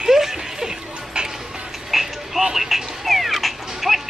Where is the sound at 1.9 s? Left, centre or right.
Centre.